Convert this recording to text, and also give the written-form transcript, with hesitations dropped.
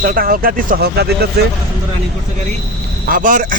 হালকা দিচ্ছে, হালকা দিতেছে। সুন্দর রানিং করছে গাড়ি। আবার।